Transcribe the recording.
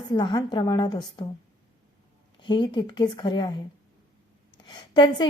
लहान प्रमाणात असतो, हेही तितकेच खरे आहे. त्यांचे.